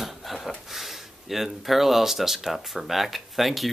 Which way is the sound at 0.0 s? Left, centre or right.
Centre.